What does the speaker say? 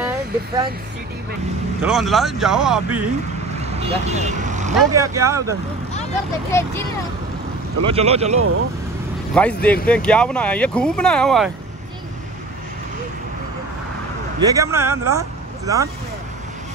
Defence city में। चलो अंदला जाओ आप भी। हो गया क्या उधर? उधर देखे। चलो चलो चलो गाइस देखते हैं क्या बनाया। ये खूब बनाया हुआ है। ये क्या बनाया अंदला सिद्धांत?